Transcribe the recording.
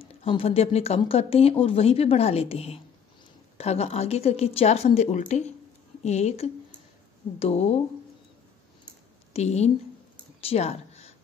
हम फंदे अपने कम करते हैं और वहीं पे बढ़ा लेते हैं। धागा आगे करके 4 फंदे उल्टे, 1 2 3 4।